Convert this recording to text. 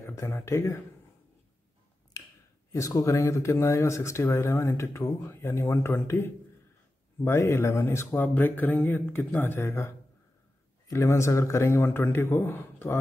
कर देना, ठीक है। इसको करेंगे तो कितना आएगा, 60/11 इंटू 2 यानी 120/11। इसको आप ब्रेक करेंगे तो कितना आ जाएगा, 11 से अगर करेंगे 120 को तो आ